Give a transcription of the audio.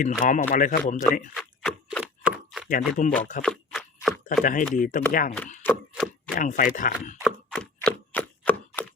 ลิ่นหอมออกมาเลยครับผมตัวนี้ อย่างที่ผมบอกครับ ถ้าจะให้ดีต้องย่าง ย่างไฟถ่าน